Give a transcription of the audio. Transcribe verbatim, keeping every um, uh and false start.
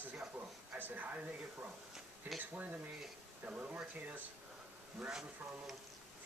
Got broke. I said, how did they get broke? He explained to me that little Martinez grabbed them from him.